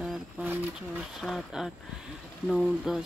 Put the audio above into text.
4 5 6 7 8 9 10।